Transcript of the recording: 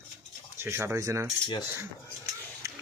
সে স্বাদ হয়েছে না? ইয়েস।